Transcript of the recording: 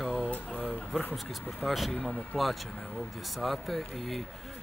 Kao vrhunski sportaši imamo plaćene ovdje sate i